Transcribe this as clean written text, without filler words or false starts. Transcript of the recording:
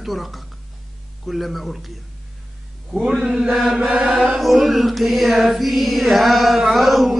ترقق. كلما ألقي. كلما ألقي فيها فوج.